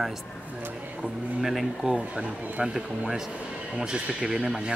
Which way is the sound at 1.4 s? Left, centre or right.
Centre.